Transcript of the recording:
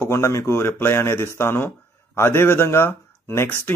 తప్పకుండా మీకు రిప్లై అనేది ఇస్తాను. అదేవిధంగా నెక్స్ట్.